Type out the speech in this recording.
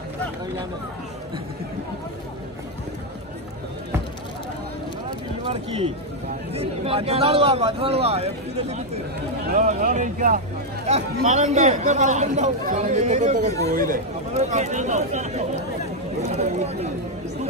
മറ്റന്നാൾ വാ, മറ്റന്നാൾ വാ. പോയില്ലേ?